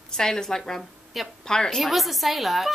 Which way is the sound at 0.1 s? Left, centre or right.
Centre.